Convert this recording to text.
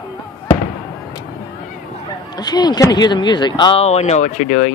I can't kind of hear the music. Oh, I know what you're doing.